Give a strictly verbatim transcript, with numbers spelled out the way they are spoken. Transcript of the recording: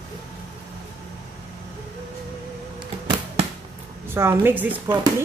So I'll mix this properly.